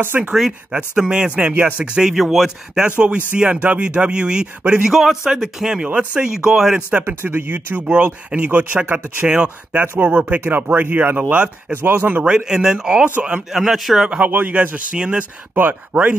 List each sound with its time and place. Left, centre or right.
0.1 s speech: right
4.9 s a man's voice: centre
5.6 s speech: centre
7.2 s speech: right
12.2 s speech: right
14.2 s speech: right
15.5 s speech: right